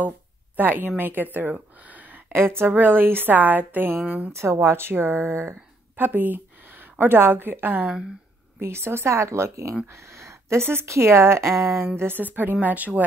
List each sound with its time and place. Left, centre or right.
0.6 s a woman's voice: right
4.3 s a woman's voice: right